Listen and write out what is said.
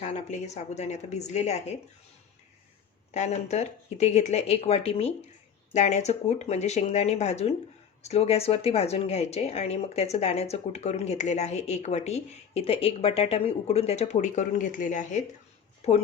छान आपले हे साबुदाणे आता भिजलेले आहेत. त्यानंतर इथे घेतलं एक वाटी मी दाण्याचं कूट, म्हणजे शेंगदाणे भाजून स्लो गॅसवरती भाजून घ्यायचे आणि मग त्याचं दाण्याचं कूट करून घेतलेलं आहे एक वाटी. इथं एक बटाटा मी उकडून त्याच्या फोडी करून घेतलेल्या आहेत.